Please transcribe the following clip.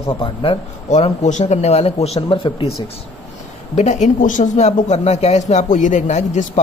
A partner और हम question करने वाले हैं क्वेश्चन नंबर 56। बेटा इन क्वेश्चंस में आपको करना क्या है, इसमें आपको ये देखना है कि जिस